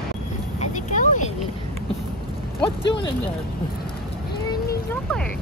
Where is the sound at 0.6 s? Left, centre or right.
Left.